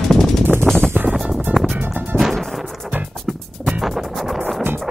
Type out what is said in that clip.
(no speech)